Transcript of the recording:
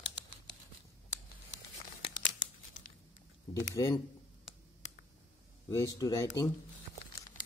Different ways to writing.